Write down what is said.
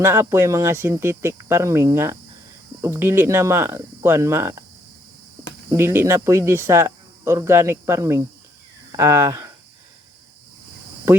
Naa poy mga synthetic farming nga ug dili na ma kuan dili na pwede sa organic farming.